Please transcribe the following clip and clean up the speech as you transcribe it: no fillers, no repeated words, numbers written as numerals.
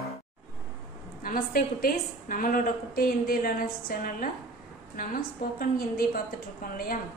நமஸ்தே குட்டீஸ், நம்மளோட குட்டி ஹிந்தி லேர்னர்ஸ் சேனலில் நம்ம ஸ்போக்கன் ஹிந்தி பார்த்துட்ருக்கோம் இல்லையா?